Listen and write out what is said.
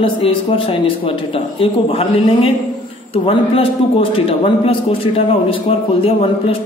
Plus a square sine square theta. A को बाहर ले लेंगे तो 1 plus 2 cos theta, 1 plus cos theta का होल स्क्वायर खोल दिया, 1 प्लस।